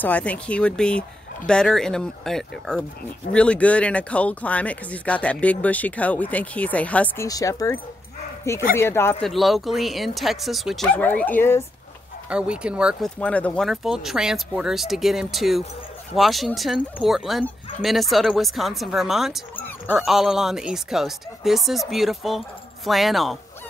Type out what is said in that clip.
So I think he would be better in a, or really good in a cold climate because he's got that big bushy coat. We think he's a Husky Shepherd. He could be adopted locally in Texas, which is where he is, or we can work with one of the wonderful transporters to get him to Washington, Portland, Minnesota, Wisconsin, Vermont, or all along the East Coast. This is beautiful flannel.